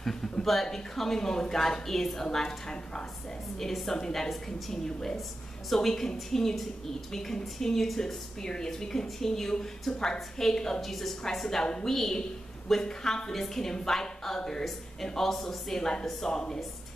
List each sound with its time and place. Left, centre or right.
0.0 s a woman's voice: centre
3.5 s a woman's voice: centre
5.7 s a woman's voice: centre
10.8 s a woman's voice: centre